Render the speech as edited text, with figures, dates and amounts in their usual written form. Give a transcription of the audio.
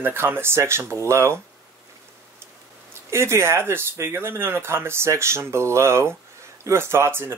In the comment section below. If you have this figure, let me know in the comment section below your thoughts and